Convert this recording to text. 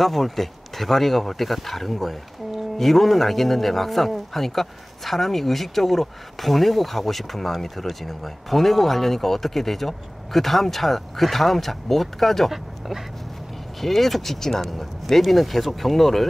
볼 때, 대발이가 볼 때가 다른 거예요. 이론은 알겠는데 막상 하니까 사람이 의식적으로 보내고 가고 싶은 마음이 들어지는 거예요. 보내고 가려니까 어떻게 되죠? 그 다음 차, 그 다음 차 못 가죠. 계속 직진하는 거예요. 내비는 계속 경로를.